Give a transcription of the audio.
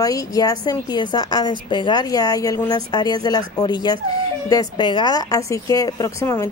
Ahí ya se empieza a despegar, ya hay algunas áreas de las orillas despegadas, así que próximamente.